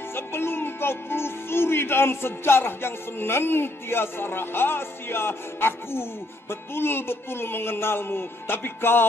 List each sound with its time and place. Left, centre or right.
0.1 s music: left